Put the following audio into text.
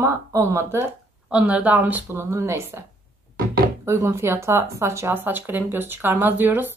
Ama olmadı. Onları da almış bulundum neyse. Uygun fiyata saç yağı, saç kremi göz çıkarmaz diyoruz.